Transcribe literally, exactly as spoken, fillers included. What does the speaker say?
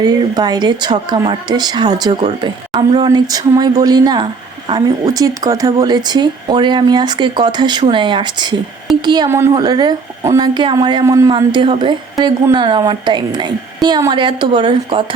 বাইরে ছক্কা মারতে সাহায্য করবে। আমরা অনেক সময় বলি না, আমি উচিত কথা বলেছি, ওরে আমি আজকে কথা শুনাই আসছি, কি এমন হলো রে, ওনাকে আমার এমন মানতে হবে, আরে গুনার আমার টাইম নাই, উনি আমার এত বড় কথা।